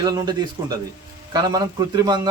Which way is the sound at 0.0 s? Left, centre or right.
Centre.